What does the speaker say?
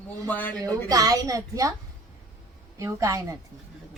એવું કાંઈ નથી, હા, એવું કાંઈ નથી.